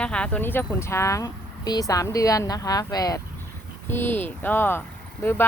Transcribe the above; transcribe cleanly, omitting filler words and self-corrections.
นะคะ ตัวนี้เจ้าขุนช้างปี3 เดือนนะคะ แฝด ที่ก็เบอร์